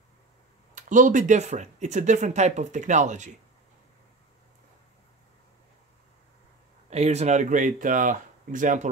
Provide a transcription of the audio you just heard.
A little bit different. It's a different type of technology. And here's another great example.